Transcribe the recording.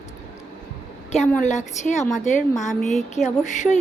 কেমন লাগছে আমাদের মা মেয়েকে অবশ্যই।